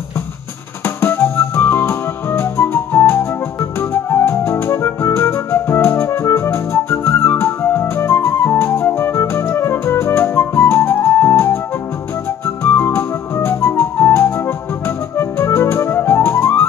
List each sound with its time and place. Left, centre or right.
0.8 s music: left